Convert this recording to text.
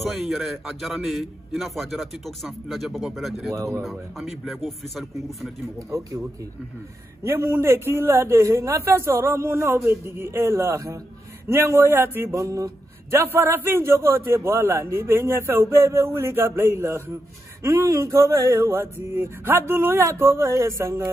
Son in yɛrɛ a diyara ne ye, i n'a fɔ a diyara TikTok san lajɛbagaw bɛɛ lajɛlen cogo min na. An b'i bila i k'o freestyle kunkuru fana di mɔgɔw ma. Ok. N ye mun de k'i la de, n ka fɛn sɔrɔ mun na o bɛ digi e la, ɲɛngoya ti ban na, ja farafin jogo tɛ bɔ a la, n'i bɛ ɲɛfɛ u bɛɛ bɛ wuli ka bila i la. Ko bɛɛ ye waati ye, a dunuya ko bɛɛ ye sanga.